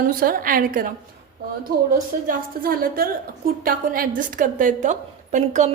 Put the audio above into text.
नुसार ॲड करा. थोडंसं जास्त झालं तर कूट टाकून ॲडजस्ट करता येतं, पण कमी.